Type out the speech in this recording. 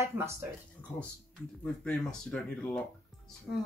Like mustard. Of course, with beer mustard, you don't need a lot. So.